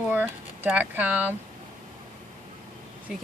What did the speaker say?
Store.com. So you